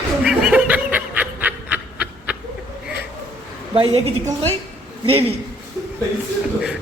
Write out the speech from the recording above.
Bye, egg chicken fry gravy.